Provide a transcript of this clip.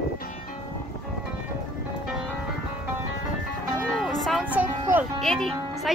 Oh, sounds so cool. Eddie.